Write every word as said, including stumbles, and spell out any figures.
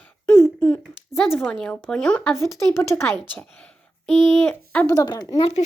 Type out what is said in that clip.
Mm, mm. Zadzwonię po nią, a wy tutaj poczekajcie. I albo dobra, najpierw.